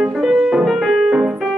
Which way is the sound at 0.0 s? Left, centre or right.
Centre.